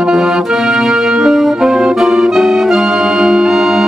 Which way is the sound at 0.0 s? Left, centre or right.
Centre.